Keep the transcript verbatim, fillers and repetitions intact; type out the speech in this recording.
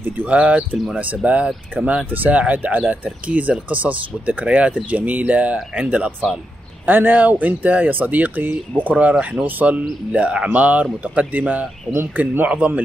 الفيديوهات في المناسبات كمان تساعد على تركيز القصص والذكريات الجميلة عند الأطفال. أنا وإنت يا صديقي بكرة راح نوصل لأعمار متقدمة، وممكن معظم.